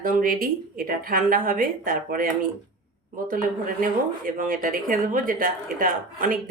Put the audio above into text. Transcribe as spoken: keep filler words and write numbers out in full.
একদম রেডি। এটা ঠান্ডা হবে, তারপরে আমি বোতলে ভরে নেব এবং এটা রেখে দেবো, যেটা এটা অনেক।